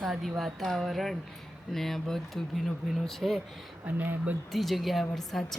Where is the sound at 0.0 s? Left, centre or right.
Centre.